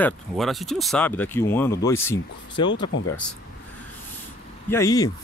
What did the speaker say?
Certo? Agora a gente não sabe daqui um ano, dois, cinco. Isso é outra conversa. E aí,